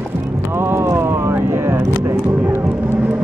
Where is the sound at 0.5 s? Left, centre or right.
Right.